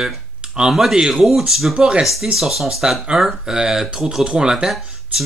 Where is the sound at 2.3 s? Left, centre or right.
Centre.